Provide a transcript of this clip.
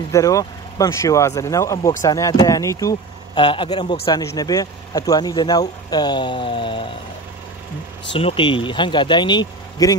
دەرەوە بەم شێوازە لەناو ئەم بۆکسانەیە دایانیت و ئەگەر ئەم بۆکسانیش نەبێ ئەتوانی لەناو سنوقی هەنگا داینی. گرنگ.